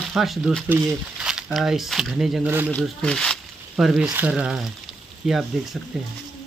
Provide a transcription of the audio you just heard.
Fast दोस्तों ये इस घने जंगलों में दोस्तों प्रवेश कर रहा है, ये आप देख सकते हैं।